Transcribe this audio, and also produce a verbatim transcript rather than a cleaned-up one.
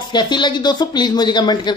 कैसी लगी दोस्तों प्लीज मुझे कमेंट कर।